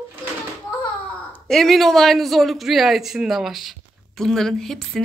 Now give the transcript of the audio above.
Emin ol aynı zorluk Rüya içinde var. Bunların hepsini